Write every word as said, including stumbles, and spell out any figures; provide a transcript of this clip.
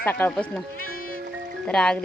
सकाळपासून. तर अगदी.